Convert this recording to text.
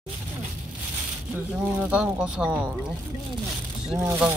鼓の団子さんね。鼓の団子。